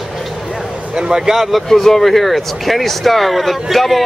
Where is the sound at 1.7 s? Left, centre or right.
Centre.